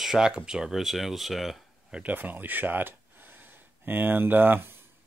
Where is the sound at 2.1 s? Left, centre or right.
Right.